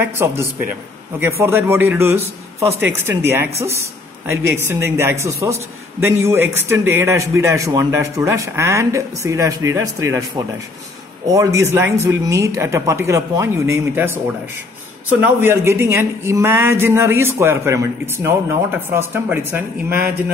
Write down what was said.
Of this pyramid. Okay, for that what you do is first extend the axis. I'll be extending the axis first. Then you extend A dash, B dash, 1 dash, 2 dash and C dash, D dash, 3 dash, 4 dash. All these lines will meet at a particular point. You name it as O dash. So now we are getting an imaginary square pyramid. It's now not a frustum, but it's an imaginary.